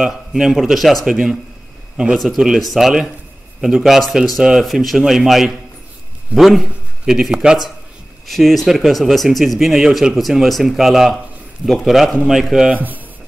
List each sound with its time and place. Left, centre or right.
0.0 s a man's voice: centre
12.7 s speech: right